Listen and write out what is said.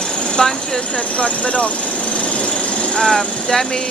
Bunches that's got a bit of damage.